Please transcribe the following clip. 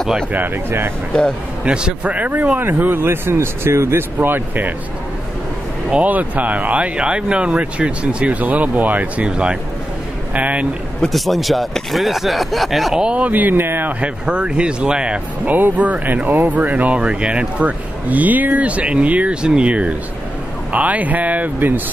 Like that, exactly. Yeah. You know, so for everyone who listens to this broadcast all the time, I've known Richard since he was a little boy, it seems like. And with the slingshot. And all of you now have heard his laugh over and over and over again. And for years and years and years, I have been